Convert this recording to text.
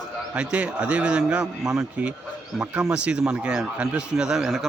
అయితే అదేవిధంగా మనకి మక్కా మసీదు మనకి కనిపిస్తుంది కదా వెనక.